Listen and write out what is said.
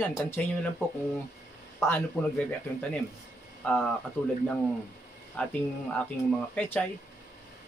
Yan, tansyahin nyo na lang po kung paano po nagre-react yung tanim. Katulad ng aking mga pechay.